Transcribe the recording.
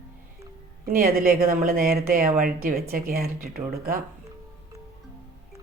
ഇനി അതിലേക്ക് നമ്മൾ നേരത്തെ ആ വഴറ്റി വെച്ച ക്യാരറ്റ് ഇട്ട് കൊടുക്കാം.